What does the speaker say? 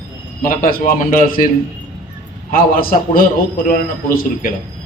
मराठा सेवा मंडळ असेल, हा वारसा पुढं राऊत परिवारानं पुढं सुरू केला.